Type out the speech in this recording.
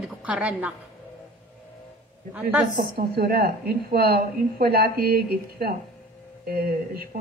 Deg uqerra-nneɣ. Le plus important tura, une fois lɛafya-agi tekfa, je pense.